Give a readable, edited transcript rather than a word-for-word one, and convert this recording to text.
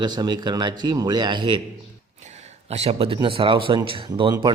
समीकरणाची मुळे आहेत. अशा पद्धतीनं सराव संच 2.